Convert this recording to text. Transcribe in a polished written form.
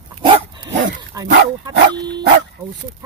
I'm so happy, oh so.